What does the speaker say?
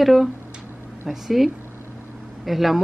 Así es la.